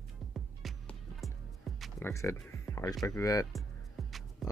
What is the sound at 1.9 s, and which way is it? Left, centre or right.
Speech, centre.